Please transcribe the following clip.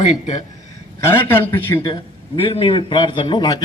అంటే కరెక్ట్ అనిపించింటే మీరు మీ ప్రార్థనలో నాకు.